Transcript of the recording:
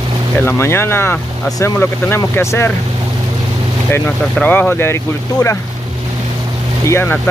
En la mañana hacemos lo que tenemos que hacer en nuestros trabajos de agricultura y ya en la tarde.